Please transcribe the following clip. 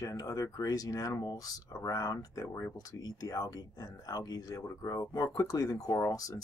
And other grazing animals around that were able to eat the algae, and algae is able to grow more quickly than corals, and